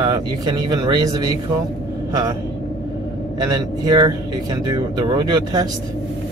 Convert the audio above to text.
You can even raise the vehicle, and then here you can do the rodeo test.